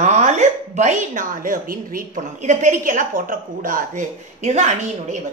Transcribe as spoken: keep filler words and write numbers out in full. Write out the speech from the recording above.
நாலு பை நாலு அப்படின்னு ரீட் பண்ணணும். இதை பெருக்கியெல்லாம் போட்டக்கூடாது. இதுதான் அணியினுடைய.